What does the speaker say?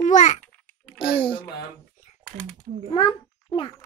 What? Mom. No.